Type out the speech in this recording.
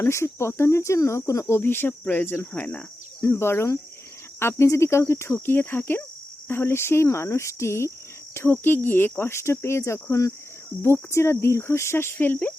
মানুষের পতনের জন্য কোনো অভিশাপ প্রয়োজন হয় না, বরং আপনি যদি কাউকে ঠকিয়ে থাকেন তাহলে সেই মানুষটি ঠকে গিয়ে কষ্ট পেয়ে যখন বুকচেরা দীর্ঘশ্বাস ফেলবে,